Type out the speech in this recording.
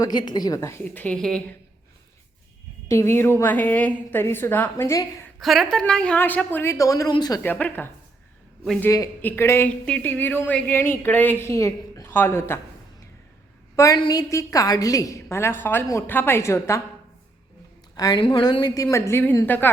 बघितलं, ही बघा, इथे हे TV room आहे. तरीसुद्धा म्हणजे खरं तर ना ह्या अशा पूर्वी दोन रूम्स होत्या बरं का. म्हणजे इकडे ती TV room वेगळी आणि इकडे ही एक हॉल होता. पण मी ती काढली, मला हॉल मोठा पाहिजे होता आणि म्हणून मी ती मधली भिंत.